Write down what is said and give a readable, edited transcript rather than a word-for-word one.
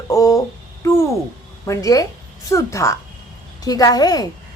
O, to म्हणजे सुद्धा. ठीक आहे.